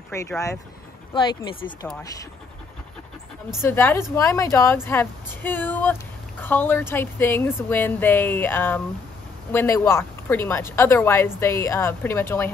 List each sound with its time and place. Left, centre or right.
0.1 s speech: centre
3.6 s speech: centre